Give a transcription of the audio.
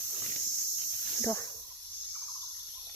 Dua.